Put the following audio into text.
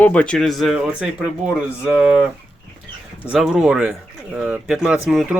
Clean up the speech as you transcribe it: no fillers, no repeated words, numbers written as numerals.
Робить через оцей прибор з Аврори. 15 минут.